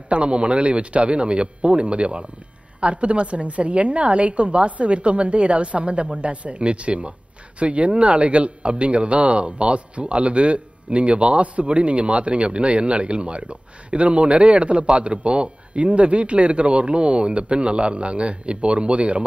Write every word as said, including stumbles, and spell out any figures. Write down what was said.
நம்ம மனநிலையை வச்சுட்டாவே நம்ம எப்பவும் நிம்மதியாக வாழ முடியும். அற்புதமா சொன்னீங்க சார். என்ன அலைக்கும் வாஸ்துவிற்கும் வந்து ஏதாவது சம்பந்தம் உண்டா சார்? நிச்சயமா. ஸோ என்ன அலைகள் அப்படிங்கிறது தான் வாஸ்து. அல்லது நீங்க வாஸ்துபடி நீங்க மாத்துறீங்க அப்படின்னா என்ன அலைகள் மாறிடும். இது நம்ம நிறைய இடத்துல பார்த்துருப்போம். இந்த வீட்டில் இருக்கிறவர்களும் இந்த பெண் நல்லா இருந்தாங்க, இப்போ வரும்போது இங்க ரொம்ப